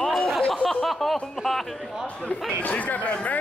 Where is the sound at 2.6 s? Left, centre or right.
Left.